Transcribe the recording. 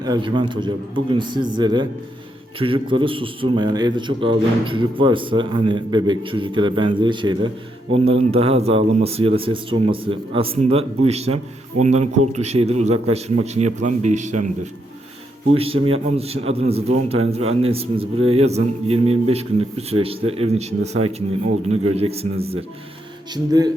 Ercüment Hoca. Bugün sizlere çocukları susturma, yani evde çok ağlayan çocuk varsa, hani bebek, çocuk ya da benzeri şeyler, onların daha az ağlaması ya da sessiz olması, aslında bu işlem onların korktuğu şeyleri uzaklaştırmak için yapılan bir işlemdir. Bu işlemi yapmamız için adınızı, doğum tarihinizi ve anne isminizi buraya yazın. 20-25 günlük bir süreçte evin içinde sakinliğin olduğunu göreceksinizdir. Şimdi.